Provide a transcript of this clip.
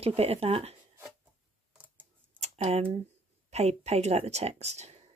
Little bit of that page without the text.